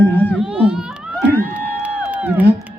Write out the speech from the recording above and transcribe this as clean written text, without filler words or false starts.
หาเสียงก่อน นะครับ